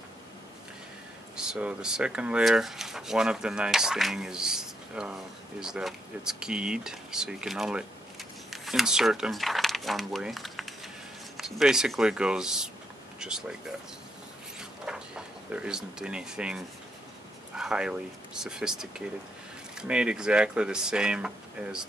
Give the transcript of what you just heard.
So the second layer, one of the nice things is that it's keyed, so you can only insert them one way. So basically it goes just like that. There isn't anything highly sophisticated. Made exactly the same as